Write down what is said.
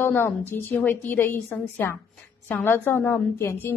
后呢，我们机器会滴的一声响，响了之后呢，我们点进。